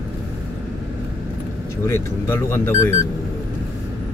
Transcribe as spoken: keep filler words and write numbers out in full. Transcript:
절에 돈 달러 간다고요.